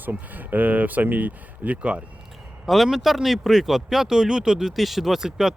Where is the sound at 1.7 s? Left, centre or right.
Right.